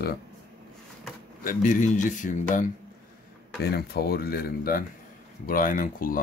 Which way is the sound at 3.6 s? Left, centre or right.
Left.